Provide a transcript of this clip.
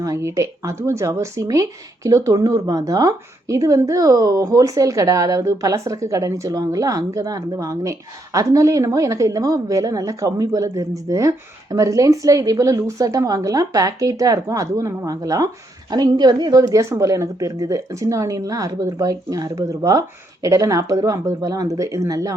வாங்கிட்டேன். அதுவும் ஜவ்வரிசியுமே கிலோ 90 ரூபா தான். இது வந்து ஹோல்சேல் கடை, அதாவது பலசரக்கு கடைன்னு சொல்லுவாங்கள்ல, அங்கே தான் இருந்து வாங்கினேன். அதனால என்னமோ எனக்கு என்னமோ விலை நல்லா கம்மி போல் தெரிஞ்சுது. நம்ம ரிலையன்ஸில் இதே போல் லூஸாட்டம் வாங்கலாம், பேக்கெட்டாக இருக்கும், அதுவும் நம்ம வாங்கலாம். ஆனால் இங்கே வந்து ஏதோ வித்தியாசம் போல் எனக்கு தெரிஞ்சுது. சின்ன ஆனியன்லாம் 60 ரூபாய், 60 ரூபா, இடையில 40 ரூபா 50 ரூபாலாம் வந்தது. இது நல்லா.